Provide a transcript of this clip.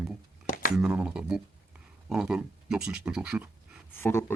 Bu. Yenilenen anahtar bu. Anahtarın yapısı cidden çok şık. Fakat